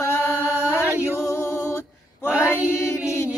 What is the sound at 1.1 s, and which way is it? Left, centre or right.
A capella, left.